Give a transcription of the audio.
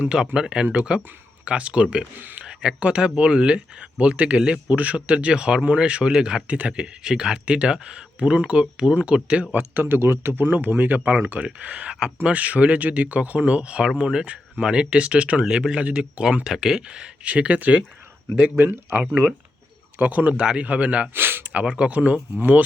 কিন্তু আপনার অ্যান্ড্রোকাপ কাজ করবে। এক কথায় বলতে গেলে পুরুষত্বের যে হরমোনের শরীরে ঘাটতি থাকে, সেই ঘাটতিটা পূরণ করতে অত্যন্ত গুরুত্বপূর্ণ ভূমিকা পালন করে। আপনার শরীরে যদি কখনো হরমোনের মানে টেস্টোস্টেরন লেভেলটা যদি কম থাকে, সেক্ষেত্রে দেখবেন আপনার কখনো দাড়ি হবে না, আবার কখনো মোচ।